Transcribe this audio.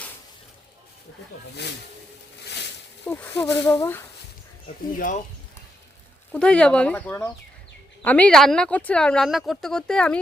উফ বাবারে বাবা। তুমি যাও। কোথায় যাবো আমি? করে নাও। আমি রান্না করছিলাম, রান্না করতে করতে আমি।